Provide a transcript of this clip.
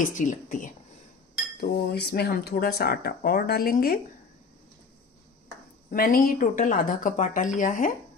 Tasty लगती है। तो इसमें हम थोड़ा सा आटा और डालेंगे। मैंने ये टोटल आधा कप आटा लिया है।